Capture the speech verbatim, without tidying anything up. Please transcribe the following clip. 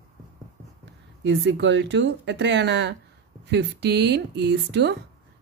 Is equal to എത്രയാണ്? Fifteen is to.